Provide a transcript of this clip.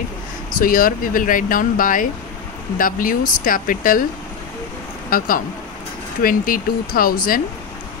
So here we will write down by W's capital account 22,000.